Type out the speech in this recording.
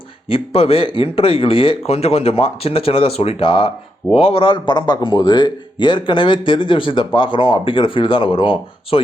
இப்போவே இன்டர்வியூலேயே கொஞ்சம் கொஞ்சமாக சின்ன சின்னதாக சொல்லிட்டா ஓவரால் படம் பார்க்கும்போது ஏற்கனவே தெரிஞ்ச விஷயத்தை பார்க்குறோம் அப்படிங்கிற ஃபீல் தானே வரும். ஸோ.